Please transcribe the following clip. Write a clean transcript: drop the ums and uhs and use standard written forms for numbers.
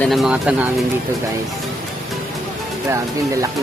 Ng mga tanawin dito, guys. Grabe, lalaki.